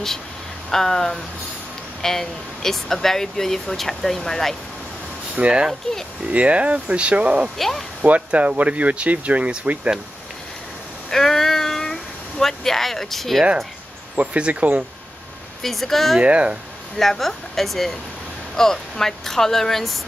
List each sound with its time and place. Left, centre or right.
0.7 s speech: centre
5.3 s speech: right
7.5 s speech: centre
8.0 s speech: right
11.1 s a sound: centre
14.1 s speech: right
15.6 s speech: centre
16.2 s speech: right
17.0 s speech: centre